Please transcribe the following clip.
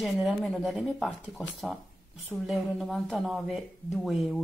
Genere, almeno dalle mie parti, costa sull'euro 99, 2 euro.